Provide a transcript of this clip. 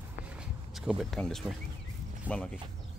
Let's go back down this way. Come on, Lucky.